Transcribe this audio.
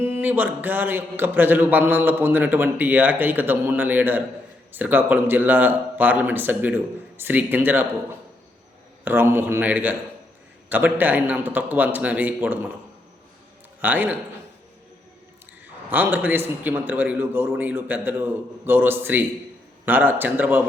వర్గాల యొక్క ప్రజలు మన్ననలు పొందినటువంటి ఏకైక దమ్మున్న లీడర్ శ్రీకాకుళం జిల్లా పార్లమెంట్ సభ్యుడు శ్రీ కింజరాపు రామ్మోహన్ నాయుడు గారు. కాబట్టి ఆయన అంత తక్కువ అంచనా వేయకూడదు మనం. ఆయన ఆంధ్రప్రదేశ్ ముఖ్యమంత్రి వర్యులు గౌరవనీయులు పెద్దలు గౌరవశ్రీ నారా చంద్రబాబు.